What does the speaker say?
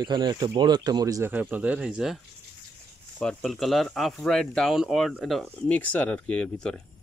এখানে একটা বড় একটা মরিচ দেখায় আপনাদের, এই যে purple colour, upright downward, এটা মিক্সার আর কি এর ভিতরে।